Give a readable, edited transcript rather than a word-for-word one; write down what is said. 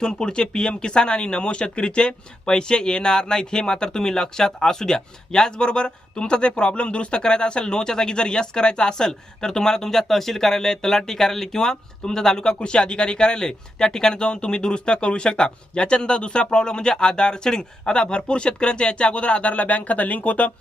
इथून पुढचे PM किसान आणि नमो शेतकरीचे पैसे येणार नाहीत, हे मात्र तुम्ही लक्षात असू द्या. याचबरोबर तुमचा जे प्रॉब्लेम दुरुस्त करायचा असेल, नोच्या जागी जर यस करायचा असेल तर तुम्हाला तुमच्या तहसील कार्यालय, तलाठी कार्यालय किंवा तुमचा तालुका कृषी अधिकारी कार्यालय त्या ठिकाणी जाऊन तुम्ही दुरुस्त करू शकता. याच्यानंतर दुसरा प्रॉब्लेम म्हणजे आधार सीडिंग. आता भरपूर शेतकऱ्यांच्या याच्या अगोदर आधारला बँक खातं लिंक होतं.